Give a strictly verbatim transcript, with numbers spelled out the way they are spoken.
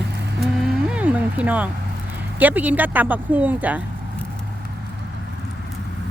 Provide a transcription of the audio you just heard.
อืมมึงพี่น้อง เก็บไปกินก็ตำบักฮวงจ้ะ